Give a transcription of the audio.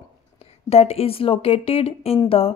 that is located in the